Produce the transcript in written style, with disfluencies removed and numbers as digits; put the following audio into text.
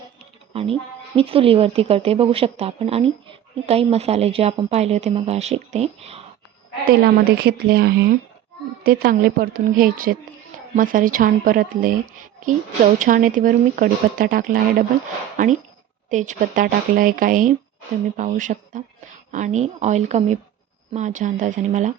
आणि मी चुलीवरती करते, बघू शकता आपण. आणि काही मसाले जे आपण पाहिले होते मगाशी ते तेलामध्ये घेतले आहे, ते चांगले परतून घ्यायचेत. मसाले छान परतले की चव छान येते. वरून मी कढीपत्ता टाकला आहे डबल आणि तेजपत्ता टाकला आहे काही, तुम्ही पाहू शकता. आणि ऑइल कमी माझ्या अंदाजाने मला.